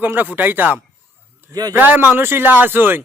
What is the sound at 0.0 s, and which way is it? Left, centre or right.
Speech, right.